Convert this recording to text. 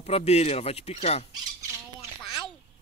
Pra abelha, ela vai te picar. Ela vai?